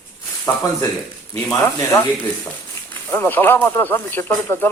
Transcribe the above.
తప్పనిసరిగా మీ మాట నేను అంగీకరిస్తా. అదే నా సలహా మాత్రం సార్, మీరు చెప్పారు పెద్దలు.